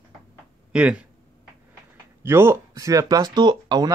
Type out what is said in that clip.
Miren, yo si le aplasto a una